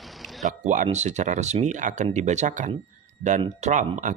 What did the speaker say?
Dakwaan secara resmi akan dibacakan dan Trump.